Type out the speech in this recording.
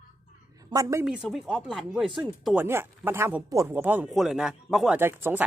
มันไม่มี switch off run เว้ย ซึ่งตัวเนี้ยมันทำผมปวดหัวพอสมควรเลยนะ บางคนอาจจะสงสัย